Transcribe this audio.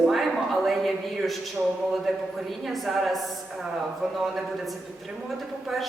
Маємо, але я вірю, що молоде покоління зараз воно не буде це підтримувати, по-перше.